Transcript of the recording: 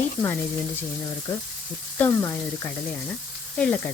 Wait management ചെയ്യുന്നവർക്ക് ഉത്തമമായ ഒരു കടലയാണ് വെള്ളക്കടല.